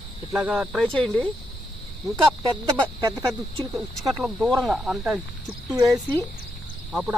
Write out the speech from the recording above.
ఇట్లాగా ట్రై చేయండి. ఇంకా పెద్ద పెద్ద పెద్ద ఉచ్చుకట్టలు దూరంగా అంటే చుట్టూ వేసి అప్పుడు.